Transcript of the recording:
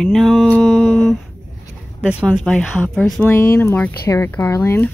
No. This one's by Hopper's Lane, more carrot garland.